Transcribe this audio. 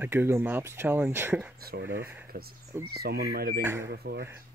A Google Maps challenge. Sort of, because someone might have been here before.